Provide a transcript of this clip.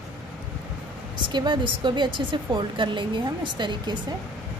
इसके बाद इसको भी अच्छे से फोल्ड कर लेंगे हम इस तरीके से।